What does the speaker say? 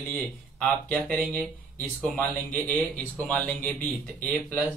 लिए आप क्या करेंगे, इसको मान लेंगे ए, इसको मान लेंगे बी, तो ए प्लस।